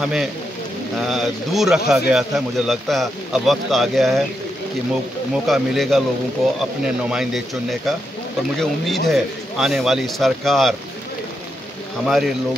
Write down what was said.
हमें दूर रखा गया था। मुझे लगता है अब वक्त आ गया है कि मौका मिलेगा लोगों को अपने नुमाइंदे चुनने का और मुझे उम्मीद है आने वाली सरकार हमारे लोग।